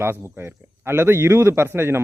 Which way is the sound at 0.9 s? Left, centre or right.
Right.